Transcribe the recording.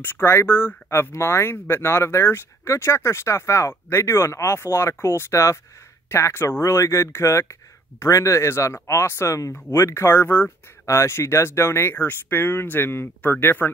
Subscriber of mine, but not of theirs, go check their stuff out. They do an awful lot of cool stuff. Tack's a really good cook. Brenda is an awesome wood carver. She does donate her spoons and for different